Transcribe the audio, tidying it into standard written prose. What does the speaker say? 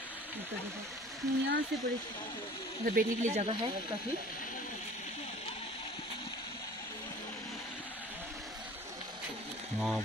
यहाँ से बड़ी मतलब बैठने के लिए जगह है काफी।